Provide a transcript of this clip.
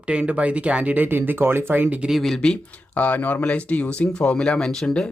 Obtained by the candidate in the qualifying degree will be normalized using formula mentioned.